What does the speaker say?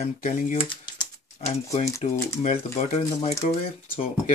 I'm telling you, I'm going to melt the butter in the microwave. So here.